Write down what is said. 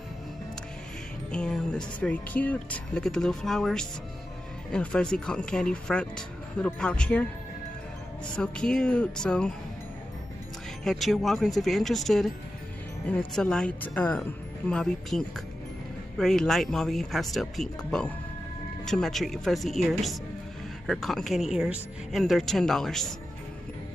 And this is very cute. Look at the little flowers and a fuzzy cotton candy front little pouch here. So cute. So head to your Walgreens if you're interested. And it's a light mauve pink, very light mauve pastel pink bow to match her fuzzy ears, her cotton candy ears, and they're $10.